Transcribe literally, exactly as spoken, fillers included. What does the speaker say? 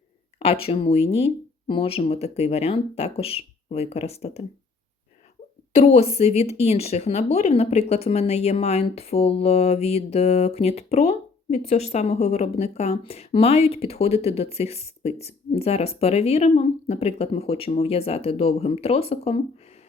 А чому і ні? Можемо такий варіант також використати. Троси від інших наборів, наприклад, в мене є Mindful від Knit Pro, від цього ж самого виробника, мають підходити до цих спиць. Зараз перевіримо. Наприклад, ми хочемо в'язати довгим тросиком.